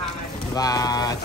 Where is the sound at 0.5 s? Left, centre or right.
Centre.